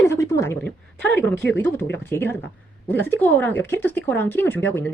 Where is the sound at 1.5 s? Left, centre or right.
Centre.